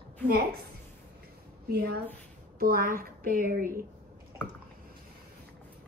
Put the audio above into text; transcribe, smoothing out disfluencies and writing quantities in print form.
Next, we have blackberry.